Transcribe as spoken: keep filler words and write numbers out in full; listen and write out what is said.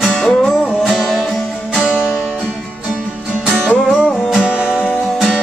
Oh, oh.